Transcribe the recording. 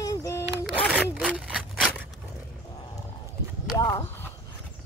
Is this? What is this? Yeah.